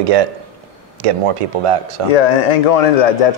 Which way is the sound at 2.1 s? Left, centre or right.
Left.